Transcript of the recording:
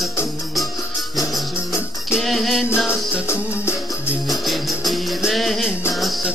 सकूं, कह ना सकूं, बिन कहे भी रह ना सकूं।